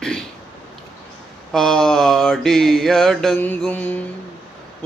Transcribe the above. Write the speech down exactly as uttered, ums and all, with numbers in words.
ஆடியடங்கும்.